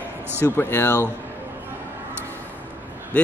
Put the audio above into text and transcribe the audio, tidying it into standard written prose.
Super L.